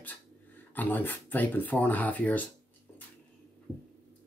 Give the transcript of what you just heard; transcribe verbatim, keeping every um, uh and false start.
And I'm vaping four and a half years.